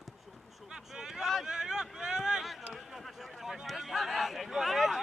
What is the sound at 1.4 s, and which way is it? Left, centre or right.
Vehicle, centre.